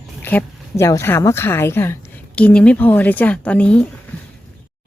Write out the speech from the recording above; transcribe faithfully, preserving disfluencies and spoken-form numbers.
แคปอย่าถามว่าขายค่ะ กินยังไม่พอเลยจ้ะตอนนี้